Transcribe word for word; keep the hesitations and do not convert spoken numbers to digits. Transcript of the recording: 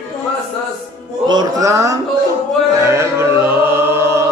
Pasas por tanto pueblo.